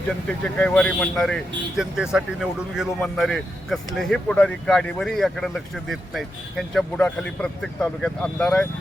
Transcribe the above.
जनतेचे कैवारी म्हणणारे, जनतेसाठी निवडून गेलो म्हणणारे कसलेही पुढारी गाडीवरही याकडे लक्ष देत नाहीत. यांच्या बुडाखाली प्रत्येक तालुक्यात अंधार आहे.